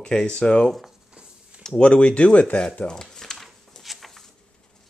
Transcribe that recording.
Okay, so what do we do with that though?